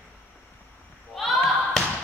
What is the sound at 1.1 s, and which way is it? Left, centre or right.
Basketball bounce, centre.